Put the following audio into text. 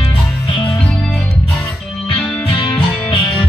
(no speech)